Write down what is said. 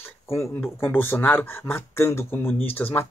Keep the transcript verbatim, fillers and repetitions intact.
com, com Bolsonaro matando comunistas, matando.